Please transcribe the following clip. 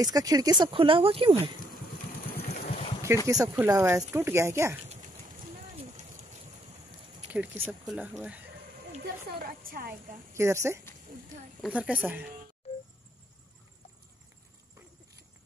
इसका खिड़की सब खुला हुआ क्यों है? खिड़की सब खुला हुआ है, टूट गया है क्या? खिड़की सब खुला हुआ है। उधर से और अच्छा आएगा। किधर से? उधर। उधर कैसा है?